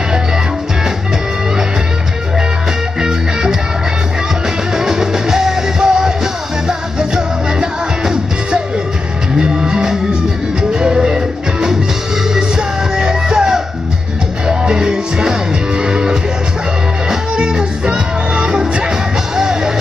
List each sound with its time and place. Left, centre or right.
4.7 s music: centre